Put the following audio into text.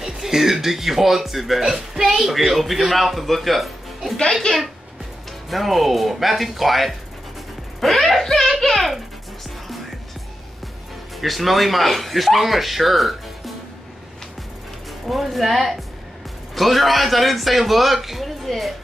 Dickie wants it, man. It's bacon. Okay, open your mouth and look up. It's bacon. No, Matthew, be quiet. It's bacon. No, it's not. You're smelling my shirt. What was that? Close your eyes. I didn't say look. What is it?